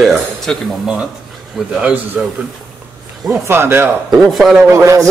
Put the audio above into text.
Yeah. It took him a month with the hoses open. We're going to find out. We're going to find out what went on.